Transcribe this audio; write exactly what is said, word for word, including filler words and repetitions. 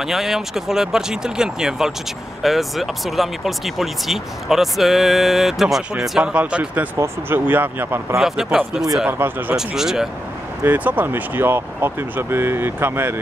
Ja na przykład wolę bardziej inteligentnie walczyć z absurdami polskiej policji oraz e, tym, No właśnie, że policja... tak, pan walczy w ten sposób, że ujawnia pan prawdę, ujawnia prawdę, chce. postuluje Pan ważne rzeczy. Oczywiście. Co pan myśli o, o tym, żeby kamery